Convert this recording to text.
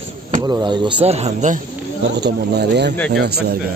Bo'laveradi do'stlar, hamda orqa tomonlari ham mana sizlarga.